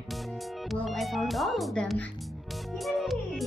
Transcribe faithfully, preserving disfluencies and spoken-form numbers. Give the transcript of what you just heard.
Well, I found all of them. Yay!